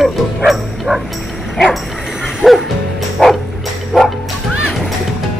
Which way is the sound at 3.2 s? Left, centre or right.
Centre.